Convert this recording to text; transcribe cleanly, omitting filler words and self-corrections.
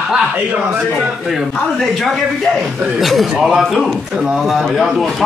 Hey, you got my lighter? Holiday drunk every day. Yeah, that's all I do. That's all I do. Y'all doing?